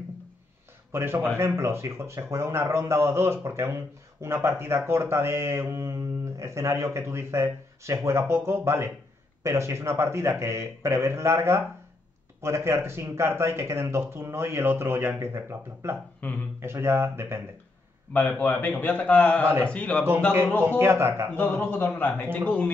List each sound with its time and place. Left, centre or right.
0.9 s speech: right
16.2 s a man's voice: left
16.5 s speech: right
18.1 s a man's voice: left
20.6 s speech: right
21.4 s a man's voice: left